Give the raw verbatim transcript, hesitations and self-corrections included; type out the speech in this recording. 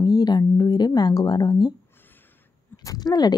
രണ്ടുപേരും mango bar വാങ്ങി. നല്ല.